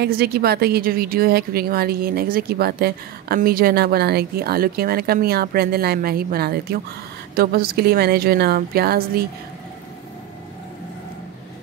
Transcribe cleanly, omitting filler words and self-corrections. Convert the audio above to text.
Next day की बात है, ये जो वीडियो है कुकिंग वाली, ये नेक्स्ट डे की बात है। अम्मी जो है ना बना रही थी आलू की, मैंने कहा अम्मी आप रहने लाए, मैं ही बना देती हूँ। तो बस उसके लिए मैंने जो है ना प्याज ली।